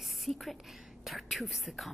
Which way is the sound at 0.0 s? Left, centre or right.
Centre.